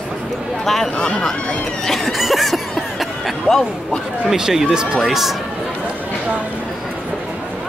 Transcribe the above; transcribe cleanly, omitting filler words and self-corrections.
Glad I'm not drinking this. Whoa. Let me show you this place.